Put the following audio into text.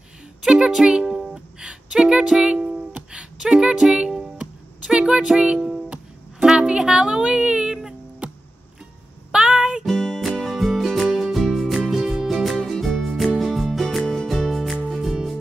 Trick or treat, trick or treat, trick or treat, trick or treat. Happy Halloween! Bye!